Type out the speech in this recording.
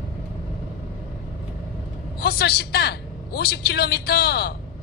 호솔 식당 50km.